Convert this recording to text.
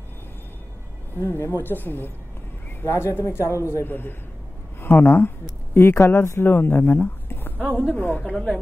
ఏమో వచ్చేస్తుంది. లార్జ్ అయితే మీకు చాలా లూజ్ అయిపోద్ది. అవునా? ఈ కలర్స్లో ఉందా ఏమైనా? ఉంది బ్రో, కలర్లో.